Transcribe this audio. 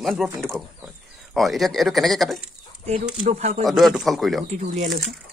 ইমান দূৰত নেদেখুৱাব। হয়, এতিয়া এইটো কেনেকৈ কাটে? এইটো দুফাল কৰি। দুফাল কৰিলে। গুটিটো উলিয়াই লৈছোঁ।